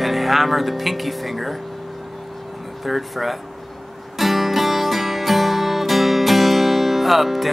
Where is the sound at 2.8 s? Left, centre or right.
Centre.